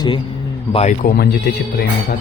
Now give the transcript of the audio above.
बायको म्हणजे त्याची प्रेमिका.